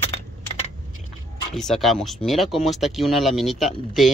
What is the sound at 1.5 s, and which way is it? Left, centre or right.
Speech, centre.